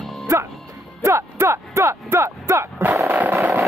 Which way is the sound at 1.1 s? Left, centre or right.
Right.